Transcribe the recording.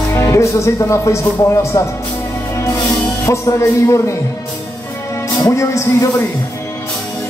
Kdybyste si to na Facebook mohli napsat. V Ostravě výborný, v Budějovicích dobrý.